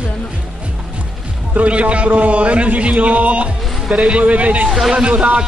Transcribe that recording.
Trojka pro Rendu Živýho, který bojuje teď s Karlem Dvořákem.